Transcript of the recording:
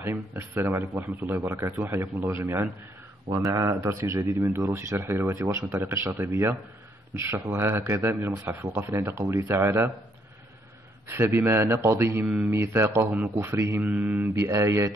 الرحيم. السلام عليكم ورحمة الله وبركاته، حياكم الله جميعا. ومع درس جديد من دروس شرح رواية ورش من طريق الشاطبية، نشرحها هكذا من المصحف. وقفنا عند قوله تعالى: فبما نقضهم ميثاقهم وكفرهم بآيات.